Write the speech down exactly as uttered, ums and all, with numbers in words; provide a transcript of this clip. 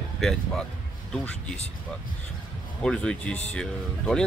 пять бат, душ десять бат. Пользуйтесь туалетом.